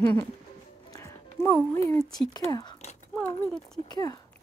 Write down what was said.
Moi oui, le petit cœur. Moi oui, le petit cœur.